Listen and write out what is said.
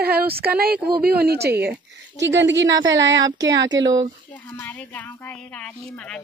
हर उसका ना एक वो भी होनी चाहिए कि गंदगी ना फैलाएं आपके यहाँ के लोग। कि हमारे गांव का एक आदमी मार।